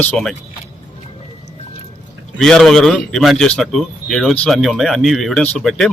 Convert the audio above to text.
ఉన్నాయి. విఆర్ఓ గారు డిమాండ్ చేసినట్టు ఎవిడెన్స్ అన్ని ఉన్నాయి. అన్ని ఎవిడెన్స్ బట్టే.